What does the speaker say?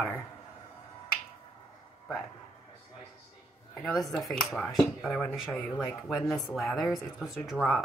But I know this is a face wash, but I wanted to show you, like, when this lathers, it's supposed to draw